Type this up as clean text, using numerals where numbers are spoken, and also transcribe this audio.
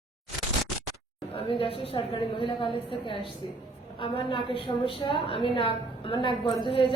আমি যশোর সরকারি মহিলা কলেজ থেকে আসছি। আমার নাকের সমস্যা, আমার নাক বন্ধ হয়ে।